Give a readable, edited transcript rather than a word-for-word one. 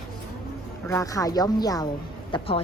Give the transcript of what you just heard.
ราคาย่อมเยาแต่พอ